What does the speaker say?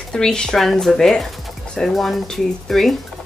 Three strands of it. So 1, 2, 3.